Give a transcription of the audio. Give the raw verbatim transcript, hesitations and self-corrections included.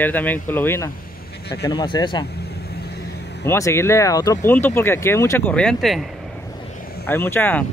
También lobina. Saqué nomás esa. Vamos a seguirle a otro punto porque aquí hay mucha corriente. Hay mucha.